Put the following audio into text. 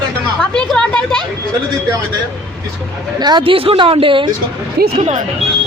Public road అయితే cell తీస్తే ఏమైతే? తీసుకో. తీసుకుంటామండి, తీసుకుంటామండి.